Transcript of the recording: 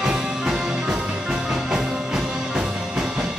(no speech)